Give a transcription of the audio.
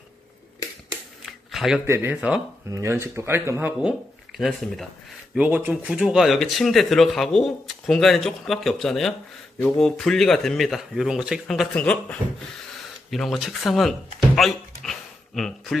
가격 대비해서 연식도 깔끔하고 괜찮습니다. 요거 좀 구조가 여기 침대 들어가고 공간이 조금밖에 없잖아요. 요거 분리가 됩니다. 요런 거 책상 같은 거, 이런 거 책상은 아유, 분리.